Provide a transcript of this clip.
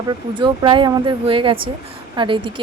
তারপর পুজোও প্রায় আমাদের হয়ে গেছে। আর এদিকে।